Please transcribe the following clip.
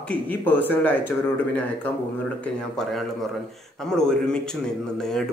ഈ പേഴ്സണൽ അയച്ചവരോട് പിന്നെ അയക്കാൻ പോകുന്നവരോടൊക്കെ ഞാൻ പറയാനുള്ളതെന്ന് പറഞ്ഞാൽ, നമ്മൾ ഒരുമിച്ച് നിന്ന് നേടും.